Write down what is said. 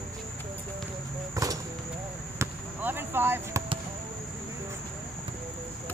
11-5.